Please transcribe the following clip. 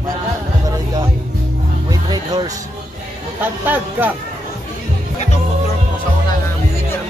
With Red Horse. Mutagtag ka. Katong footwork mo sa una nga winner.